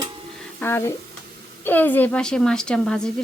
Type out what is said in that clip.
আর এই যে পাশে মাছটা আমি ভাজি।